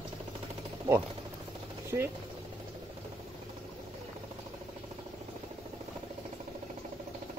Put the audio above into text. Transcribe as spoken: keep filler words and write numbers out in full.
Bun. Și